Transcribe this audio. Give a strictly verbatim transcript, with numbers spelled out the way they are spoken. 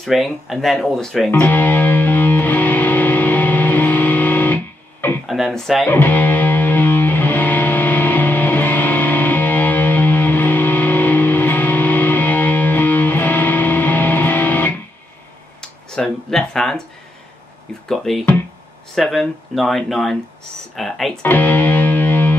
String, and then all the strings. And then the same. So left hand, you've got the seven, nine, nine, uh, eight.